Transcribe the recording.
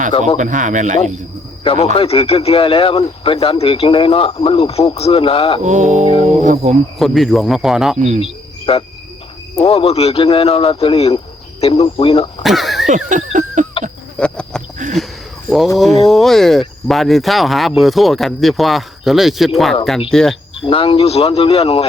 52 เป็น 5 แม่นหลาย ก็บ่เคยถืกจักเทื่อแล้ว มันไปดันถืกจังได๋เนาะ มันลูกฟุกซื่อนะ โอ้ ครับผม คนมีดวงเนาะพ่อเนาะ ก็ โอ้ย บ่ถืกจังได๋เนาะ ลอตเตอรี่เต็มถุงปุ๋ยเนาะ โอ้ย บาดนี้ท้าวหาเบอร์โทรกันติพ่อ ก็เลยคิดฮอดกันติ นั่งอยู่สวนทุเรียน โอ้